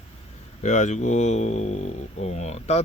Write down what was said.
그래가지고.